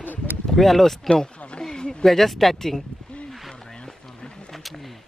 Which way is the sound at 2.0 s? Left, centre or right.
Centre.